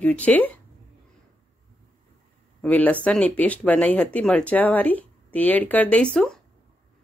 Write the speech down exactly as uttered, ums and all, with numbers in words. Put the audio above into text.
ગયું છે. હવે લસણની પેસ્ટ બનાવી હતી મરચાંવાળી, તે એડ કરી દઈશું.